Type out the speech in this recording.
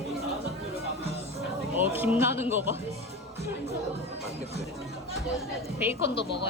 김 나는 거 봐. 베이컨도 먹어야.